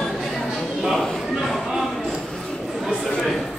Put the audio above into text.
What's the name?